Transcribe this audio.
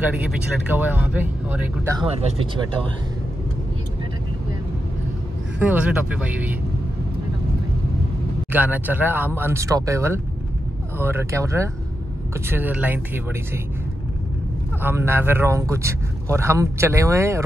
गाड़ी के पीछे लटका हुआ है वहाँ पे, और एक गुड्डा हमारे पास पीछे बैठा हुआ है। उसने टोपी पाई हुई है। गाना चल रहा है I am unstoppable, और क्या बोल रहा है, कुछ लाइन थी बड़ी सी, I am never wrong कुछ, और हम चले हुए हैं।